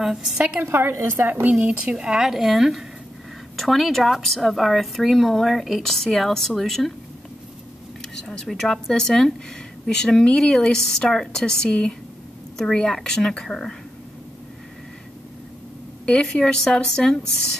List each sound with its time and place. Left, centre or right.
0.0 s a woman's voice: centre
0.6 s a woman's voice: right; by 6.9 s centre
8.0 s speech: centre
16.1 s speech: centre